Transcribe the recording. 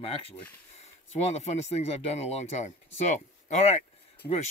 Actually, it's one of the funnest things I've done in a long time. So, all right, I'm going to